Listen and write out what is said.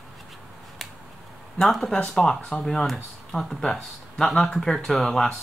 Not the best box, I'll be honest. Not the best. Not compared to last